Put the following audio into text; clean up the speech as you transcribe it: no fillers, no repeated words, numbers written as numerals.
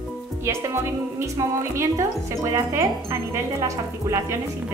Y este mismo movimiento se puede hacer a nivel de las articulaciones.